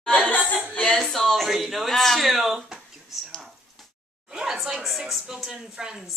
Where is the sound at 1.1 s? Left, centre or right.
Centre.